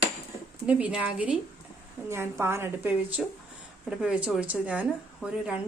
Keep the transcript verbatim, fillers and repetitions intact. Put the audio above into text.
പിന്നെ വിനാഗിരി ഞാൻ പാൻ അടുപ്പേ വെച്ചു. അടുപ്പേ വെച്ച് ഒഴിച്ചത് ഞാൻ ഒരു രണ്ട്.